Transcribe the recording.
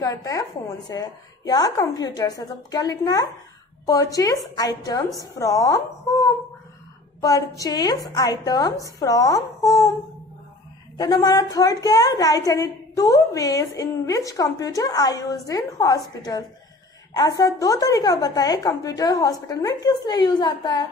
करते हैं फोन से या कंप्यूटर से। तो क्या लिखना है? Purchase items from home. Purchase items from home. Then हमारा थर्ड क्या है? Write any two ways in which computer are used in hospital. ऐसा दो तरीका बताए कंप्यूटर हॉस्पिटल में किस लिए यूज आता है।